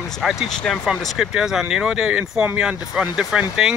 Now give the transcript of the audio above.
I teach them from the scriptures, and you know, they inform me on different things.